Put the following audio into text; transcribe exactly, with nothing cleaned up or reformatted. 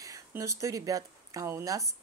Ну что, ребят, а у нас